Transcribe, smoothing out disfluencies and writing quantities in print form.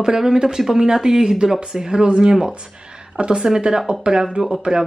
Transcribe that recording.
Opravdu mi to připomíná ty jejich dropsy hrozně moc. A to se mi teda opravdu, opravdu